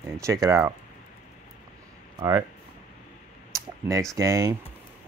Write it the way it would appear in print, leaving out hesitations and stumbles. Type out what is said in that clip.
And check it out. All right. Next game.